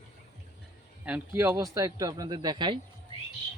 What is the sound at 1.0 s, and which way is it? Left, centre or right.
A man's voice, centre.